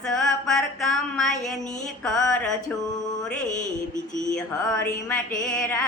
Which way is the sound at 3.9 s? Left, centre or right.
Left.